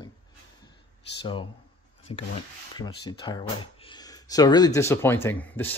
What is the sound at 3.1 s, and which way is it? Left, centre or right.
Speech, centre.